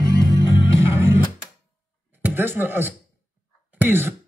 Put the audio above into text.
Десна.